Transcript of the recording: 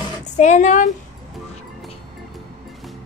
Stand on.